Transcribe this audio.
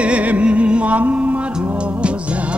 Mamma Rosa.